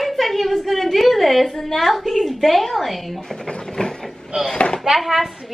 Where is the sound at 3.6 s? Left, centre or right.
Centre.